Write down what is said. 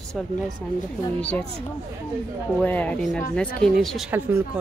شفتوا البنات عنده حويجات واعرين البنات، كاينين شو شحال من.